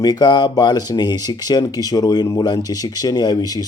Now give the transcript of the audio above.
भूमिका, बालस्नेही शिक्षण, किशोरवयीन मुलांचे शिक्षण याविषयी.